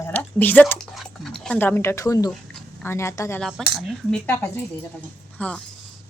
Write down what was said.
भिजत 15 मिनटं ठेवून देऊ आणि आता त्याला आपण आणि मीठ टाकायचं राहिले याच्यात अजून. हा.